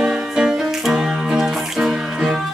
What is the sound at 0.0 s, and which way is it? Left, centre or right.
Music, centre.